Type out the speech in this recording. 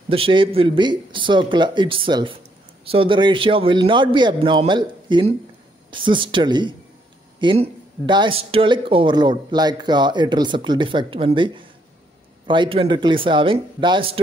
The shape will be circular itself. So the ratio will not be abnormal in systole. In diastolic overload, like atrial septal defect, when the right ventricle is having diastolic.